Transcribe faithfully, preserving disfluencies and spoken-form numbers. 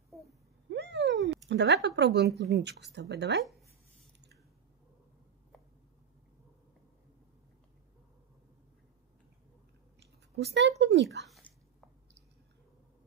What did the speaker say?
М-м-м. Давай попробуем клубничку с тобой, давай. Вкусная клубника.